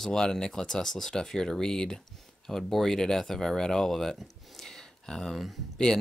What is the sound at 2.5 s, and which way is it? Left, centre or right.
Speech, centre.